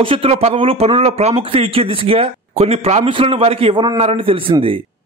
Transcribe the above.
భవిష్యత్తులో పదవులు, పనుల్లో ప్రాముఖ్యత ఇచ్చే దిశగా కొన్ని ప్రామిసులను వారికి ఇవ్వనున్నారని తెలిసింది.